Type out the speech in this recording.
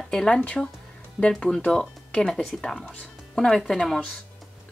El ancho del punto que necesitamos. Una vez tenemos